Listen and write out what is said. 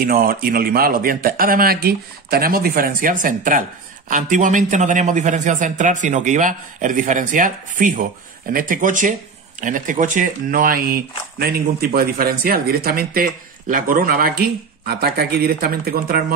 Y nos limaba los dientes. Además, aquí tenemos diferencial central. Antiguamente no teníamos diferencial central, sino que iba el diferencial fijo. En este coche no hay ningún tipo de diferencial. Directamente la corona va aquí, ataca aquí directamente contra el motor.